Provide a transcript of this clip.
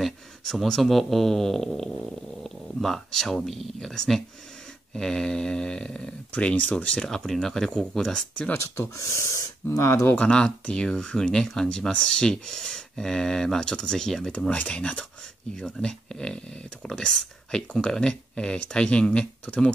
そもそも、まあ、シャオミがですね、プレインストールしてるアプリの中で広告を出すっていうのはちょっと、まあどうかなっていうふうにね、感じますし、まあちょっとぜひやめてもらいたいなというようなね、ところです。はい、今回はね、大変ね、とても